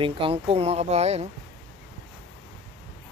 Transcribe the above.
Kangkong mga kabayan, no?